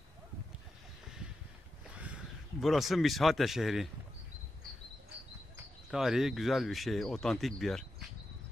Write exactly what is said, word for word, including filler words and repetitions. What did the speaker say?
Burası Misrata şehri. Tarihi güzel bir şey, otantik bir yer.